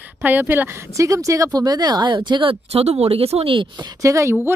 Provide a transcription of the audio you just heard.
바이오필라. 지금 제가 보면은, 아유, 제가 저도 모르게 손이, 제가 요거.